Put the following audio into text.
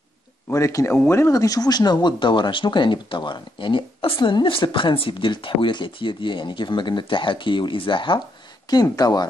ولكن اولا غادي نشوفوا شنو هو الدوران، شنو كنعني بالدوران. يعني أصلا نفس ال principe ديال التحويلات الاعتيادية، يعني كيف ما قلنا التحاكي والازاحه، كاين الدوران.